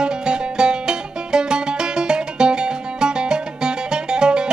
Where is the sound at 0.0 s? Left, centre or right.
Right.